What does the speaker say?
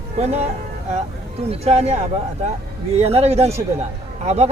पण तुमचा आणि आबा आता येणाऱ्या विधानसभेला आबा.